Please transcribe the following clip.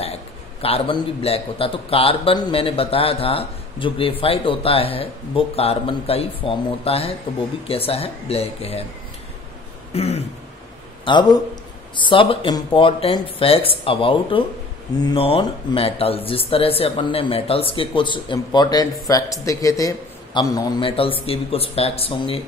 Carbon भी black होता है। तो कार्बन मैंने बताया था जो ग्रेफाइट होता है वो कार्बन का ही फॉर्म होता है, तो वो भी कैसा है, ब्लैक है। अब सब important facts about non metals. जिस तरह से अपन ने मेटल्स के कुछ इंपॉर्टेंट फैक्ट्स देखे थे, अब नॉन मेटल्स के भी कुछ फैक्ट्स होंगे।